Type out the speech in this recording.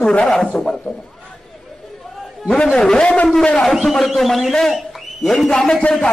அரசு மருத்துவமனை. இவங்க ஓமந்தூரார் அரசு மருத்துவமனையில எங்க அமைச்சருக்கு.